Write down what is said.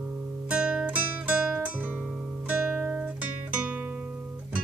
(no speech)